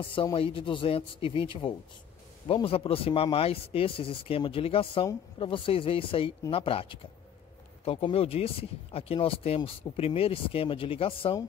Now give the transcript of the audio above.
Tensão aí de 220 volts. Vamos aproximar mais esses esquemas de ligação para vocês verem isso aí na prática. Então, como eu disse, aqui nós temos o primeiro esquema de ligação.